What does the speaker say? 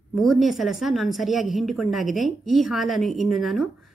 ಮೂರನೇ ಸಲ ಸಹ ನಾನು ಸರಿಯಾಗಿ ಹಿಂಡಿಕೊಂಡಾಗಿದೆ. ಈ ಹಾಲನ್ನು ಇನ್ನು ನಾನು